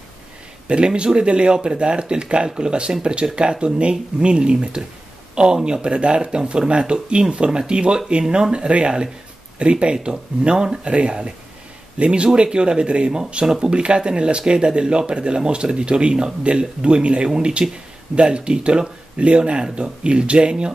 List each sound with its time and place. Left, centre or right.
0.7 s speech: right